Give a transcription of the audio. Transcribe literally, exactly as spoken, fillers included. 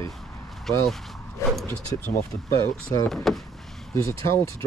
Well, I just tipped them off the boat, so there's a towel to dry.